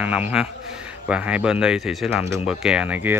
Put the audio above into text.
Nông ha. Và hai bên đây thì sẽ làm đường bờ kè này kia.